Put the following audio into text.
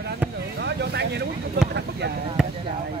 Đó, vô tay về nó quýnh cũng được.